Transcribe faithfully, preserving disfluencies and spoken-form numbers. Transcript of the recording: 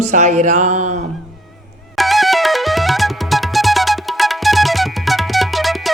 Sairam.